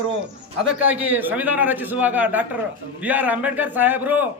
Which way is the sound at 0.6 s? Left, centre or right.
Centre.